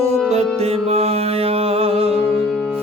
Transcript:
Bhupat Maya.